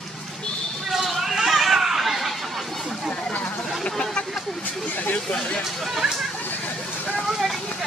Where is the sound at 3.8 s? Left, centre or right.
Left.